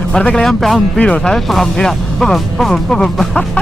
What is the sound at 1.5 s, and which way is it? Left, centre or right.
Speech, centre.